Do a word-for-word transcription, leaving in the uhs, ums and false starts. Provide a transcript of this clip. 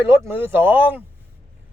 รถมือสอง